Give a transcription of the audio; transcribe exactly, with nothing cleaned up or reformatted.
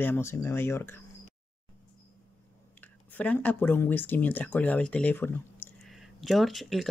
Veamos en Nueva York. Frank apuró un whisky mientras colgaba el teléfono. George, el.